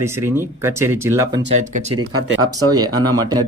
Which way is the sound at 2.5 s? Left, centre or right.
Centre.